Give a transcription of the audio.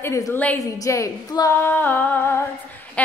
It is Lazy J Vlogs.